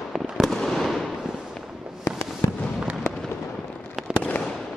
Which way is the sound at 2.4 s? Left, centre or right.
Left.